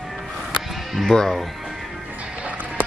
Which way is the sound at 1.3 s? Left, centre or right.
Centre.